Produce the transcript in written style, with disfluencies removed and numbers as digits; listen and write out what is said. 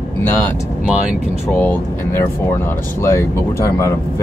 Not mind controlled and therefore not a slave, but we're talking about a